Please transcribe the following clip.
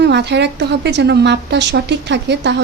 মাথায় রাখতে হবে যেন মাপটা সঠিক থাকে, তাহলে।